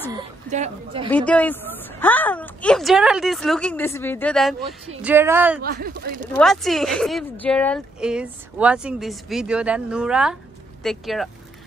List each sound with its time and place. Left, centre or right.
0.1 s a woman's voice: centre
1.1 s a woman's voice: centre
5.6 s speech: right
6.3 s speech: centre